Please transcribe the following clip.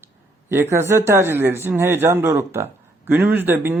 YKS tercihleri için heyecan dorukta. Günümüzde binlerce